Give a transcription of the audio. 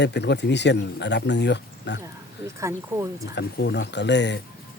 เป็นคนที่มีเส้นระดับหนึ่งอยู่นะ จ้ะมีขันคู่อยู่จ้ะ คันคู่เนาะก็เลย